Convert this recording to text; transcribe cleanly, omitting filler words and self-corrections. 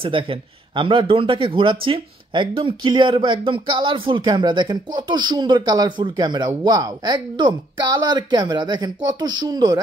দেখেন আমরা ড্রোনটাকে ঘোরাচ্ছি, একদম ক্লিয়ার বা একদম কালারফুল ক্যামেরা। দেখেন কত সুন্দর colourful camera, wow, একদম কালার ক্যামেরা। দেখেন কত সুন্দর।